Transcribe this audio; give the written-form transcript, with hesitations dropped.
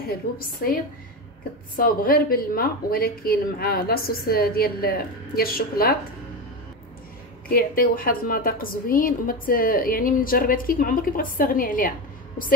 وبسيط، كتصاوب غير بالماء ولكن مع la sauce ديال الشوكولات كيعطي واحد المذاق زوين، يعني من تجربات كيك ما عمرك تبغى تستغني عليها.